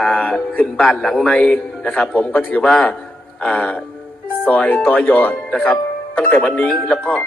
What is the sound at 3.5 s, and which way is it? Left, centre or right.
Speech, left.